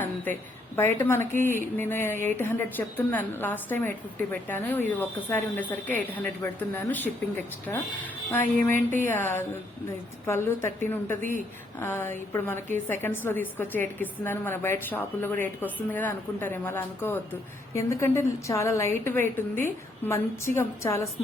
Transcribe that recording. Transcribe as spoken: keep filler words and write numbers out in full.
అంతే. బయట మనకి నేను ఎయిట్ హండ్రెడ్ చెప్తున్నాను, last time eight fifty పెట్టాను. ఇది ఒక్కసారి ఉండేసరికి ఎయిట్ హండ్రెడ్ పెడుతున్నాను, షిప్పింగ్ ఎక్స్ట్రా. ఏమేంటి, పళ్ళు థర్టీన్ ఉంటుంది, ఇప్పుడు మనకి సెకండ్స్లో తీసుకొచ్చి ఎయిట్కి ఇస్తున్నాను, మన బయట షాపుల్లో కూడా ఎయిట్కి వస్తుంది కదా అనుకుంటారేమో. అలా అనుకోవద్దు, ఎందుకంటే చాలా లైట్ వెయిట్ ఉంది, మంచిగా చాలా.